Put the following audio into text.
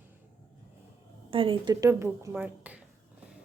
আর এই দুটো বুকমার্ক।